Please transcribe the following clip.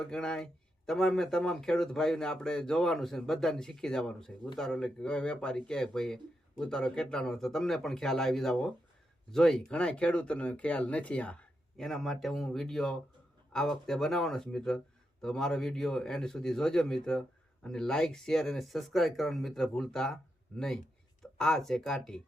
ગણાય. તમામે તમામ ખેડૂત ભાઈઓને આપણે જોવાનું છે, બધાને શીખી જવાનું છે. ઉતારો એટલે કે વેપારી કહે ભાઈ ઉતારો કેટલાનો, તો તમને પણ ખ્યાલ આવી જાવો જોઈ. ઘણા ખેડૂતોને ખ્યાલ નથી આ, એના માટે હું વિડીયો આ વખતે બનાવવાનો છે મિત્ર. તો મારો વિડીયો એન્ડ સુધી જોજો મિત્ર, અને લાઇક, શેર અને સબસ્ક્રાઈબ કરવાનું મિત્ર ભૂલતા નહીં. તો આ છે કાટી.